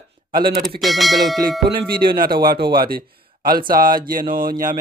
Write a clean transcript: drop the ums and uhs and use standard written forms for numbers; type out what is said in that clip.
Ali la notification bell click puru niŋ video naata waati wo waati, ali si a je noo ɲaameŋ.